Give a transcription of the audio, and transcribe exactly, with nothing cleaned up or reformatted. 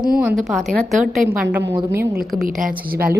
வந்து பார்த்தீங்கன்னா third time பண்ணுற போதுமே உங்களுக்கு beta HCG value.